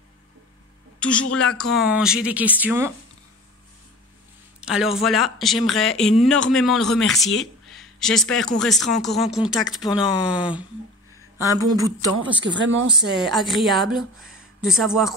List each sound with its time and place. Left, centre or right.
0.9 s a woman's voice: centre
4.6 s speech: centre
12.4 s speech: right
13.2 s speech: centre